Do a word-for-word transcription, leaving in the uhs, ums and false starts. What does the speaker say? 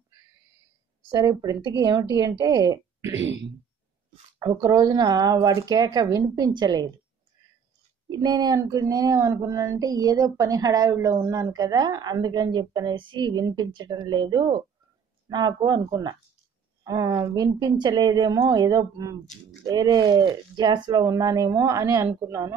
సరే, ఇప్పుడు ఇంతకీ ఏమిటి అంటే, ఒక రోజున వాడి కేక వినిపించలేదు. నేనే అనుకు నేనేమనుకున్నానంటే ఏదో పని హడావిడిలో ఉన్నాను కదా అందుకని చెప్పనేసి వినిపించడం లేదు నాకు అనుకున్నా. వినిపించలేదేమో, ఏదో వేరే ధ్యాసలో ఉన్నానేమో అని అనుకున్నాను.